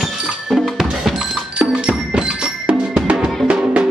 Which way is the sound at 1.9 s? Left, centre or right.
Right.